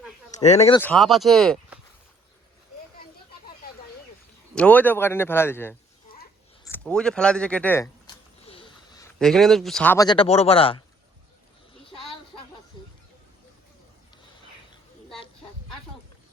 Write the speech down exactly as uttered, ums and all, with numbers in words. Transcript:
এখানে কিন্তু সাপ আছে। ওই তো কাটে নিয়ে ফেলা দিয়েছে, ওই যে ফেলা দিয়েছে কেটে। এখানে কিন্তু সাপ আছে একটা বড় পাড়া। বিশাল সাপ আছে। আচ্ছা আসো।